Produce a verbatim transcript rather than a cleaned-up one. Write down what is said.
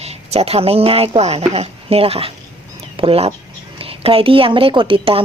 จะทำให้ง่ายกว่านะคะ นี่แหละค่ะ ผลลัพธ์ ใครที่ยังไม่ได้กดติดตาม